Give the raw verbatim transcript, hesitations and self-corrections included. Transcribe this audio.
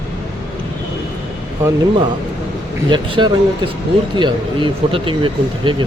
ಆ, ನಿಮ್ಮ ಯಕ್ಷರಂಗಕ್ಕೆ ಸ್ಫೂರ್ತಿ ಯಾರು? ಈ ಫೋಟೋ ತೆಗಿಬೇಕು ಅಂತ ಹೇಗೆ?